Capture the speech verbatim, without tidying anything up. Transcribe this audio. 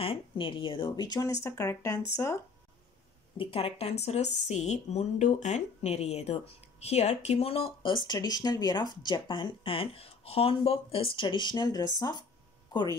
And Neriyadu. Which one is the correct answer? The correct answer is C. Mundu and Neriyadu. Here, kimono is traditional wear of Japan and hanbok is traditional dress of Korea.